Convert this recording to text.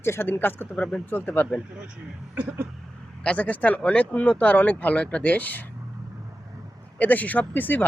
স্বাধীন কাজ করতে পারবেন, চলতে পারবেন। কাজাখস্তান অনেক উন্নত আর অনেক ভালো একটা দেশ। এদেশে সব কিছুই ভালো।